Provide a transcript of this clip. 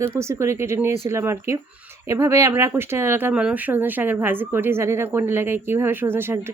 কুচি করে কেটে নিয়েছিলাম আর কি। এভাবে আমরা কুষ্টিয়া এলাকার মানুষ সজনে শাকের ভাজি করি। জানি না কোন এলাকায় কীভাবে সজনে শাক।